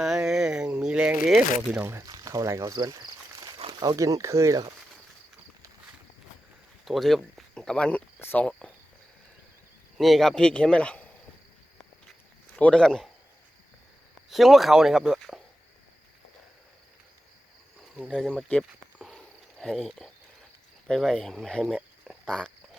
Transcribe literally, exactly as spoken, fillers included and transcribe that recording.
มีแรงดีพอพี่น้องเข้าไหลเข้าสวน เอากินเคยแล้วครับ ตัวที่ตะวันสอง นี่ครับพริกเห็นไหมล่ะ ตัวนะครับนี่ เชียงหัวเขาเนี่ยครับด้วย เดี๋ยวจะมาเก็บ ให้ ไปไว้ให้แม่ตาก